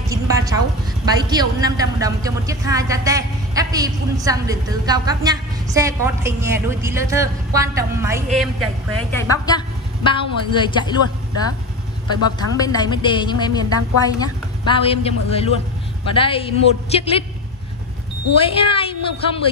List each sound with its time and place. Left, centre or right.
0.1 s a sound: centre
1.3 s a woman's voice: centre
9.1 s a woman's voice: centre
18.4 s a woman's voice: centre